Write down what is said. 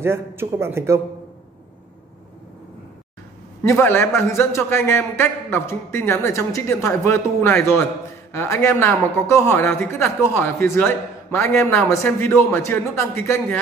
Nhé. Chúc các bạn thành công. Như vậy là em đã hướng dẫn cho các anh em cách đọc tin nhắn ở trong chiếc điện thoại Vertu này rồi. Anh em nào mà có câu hỏi nào thì cứ đặt câu hỏi ở phía dưới. Mà anh em nào mà xem video mà chưa nút đăng ký kênh thì